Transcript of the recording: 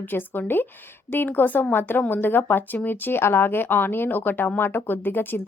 చేసుకోండి. దీనికోసం మాత్రం ముందుగా పచ్చిమిర్చి, అలాగే ఆనియన్, ఒక టమాటో, కొద్దిగా చింత.